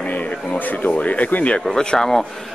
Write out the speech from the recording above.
E conoscitori, e quindi ecco, facciamo.